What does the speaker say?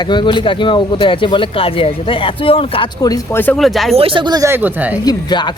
কাকিমাকে বলি, কাকিমা ও কোথায় আছে? বলে কাজে আছে। তাই এত যখন কাজ করিস পয়সাগুলো যায় কোথায়? পয়সাগুলো যায় কোথায়? কি ড্রাগস?